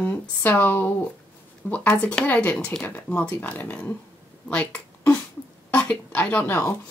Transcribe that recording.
So as a kid, I didn't take a multivitamin. Like, I don't know.